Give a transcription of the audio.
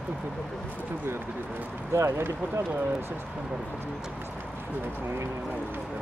Да, я депутат сельского Борисова. Поэтому мне не надо.